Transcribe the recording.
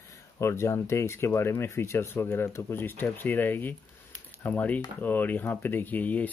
और जानते हैं इसके बारे में फीचर्स वगैरह। तो कुछ इस टाइप से ही रहेगी हमारी। और यहाँ पे देखिए ये।